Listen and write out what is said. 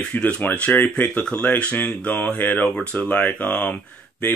If you just want to cherry pick the collection, go ahead over to like Big.